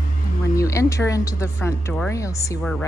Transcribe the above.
And when you enter into the front door, you'll see we're right